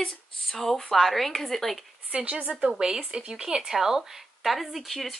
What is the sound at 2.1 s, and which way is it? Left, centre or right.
Speech, right.